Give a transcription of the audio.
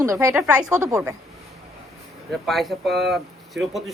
সুন্দর ভাই, এটার প্রাইস কত পড়বে? এটা প্রাইস আপা ছিল 25।